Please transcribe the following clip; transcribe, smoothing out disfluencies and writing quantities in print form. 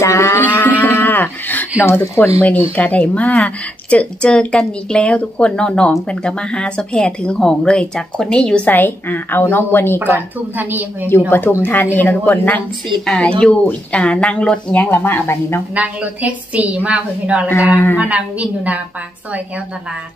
จ้า เนาะทุกคน มื้อนี้ก็ได้มาเจอกันอีกแล้วทุกคนเนาะ น้องเพิ่นก็มาหาสาวแพรถึงห้องเลย จากคนนี้อยู่ไส เอาน้องบัวนีก่อน ปทุมธานี อยู่ปทุมธานีเนาะทุกคน นั่งรถอิหยังละมาบัดนี้เนาะ นั่งรถแท็กซี่มาพ่อแม่พี่น้อง แล้วก็มานั่งวินอยู่หน้าปากซอยแถวตลาด